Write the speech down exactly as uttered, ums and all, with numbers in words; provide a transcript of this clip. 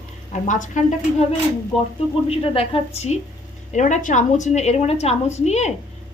আর মাঝখানটা কীভাবে গর্ত করবে সেটা দেখাচ্ছি। এরকম একটা চামচ নিয়ে এরকম একটা চামচ নিয়ে।